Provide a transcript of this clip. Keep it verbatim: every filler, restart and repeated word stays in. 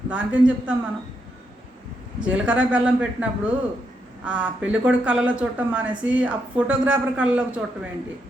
దానికేం చెప్తాం మనం? జీలకర్ర బెల్లం పెట్టినప్పుడు ఆ పెళ్ళికొడుకు కళ్ళలో చూడటం మానేసి ఆ ఫోటోగ్రాఫర్ కళ్ళలోకి చూడటం ఏంటి?